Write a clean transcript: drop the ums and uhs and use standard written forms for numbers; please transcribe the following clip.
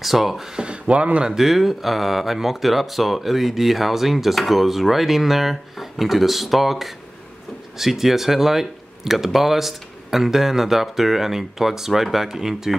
So what I'm gonna do, I mocked it up, so LED housing just goes right in there into the stock CTS headlight, got the ballast, and then adapter, and it plugs right back into